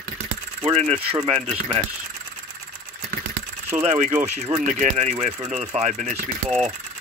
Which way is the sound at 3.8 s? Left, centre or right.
Right.